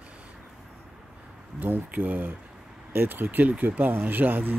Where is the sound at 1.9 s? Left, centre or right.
Right.